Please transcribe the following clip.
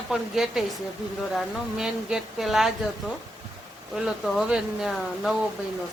પણ ગેટ છે ભિંડોરાનો. Main gate પેલા આ જ હતો, ઓલો તો હવે નવો બન્યો.